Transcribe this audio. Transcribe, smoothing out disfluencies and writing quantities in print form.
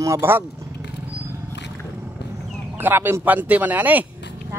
Mga bahag. Grabe yung panty man ani.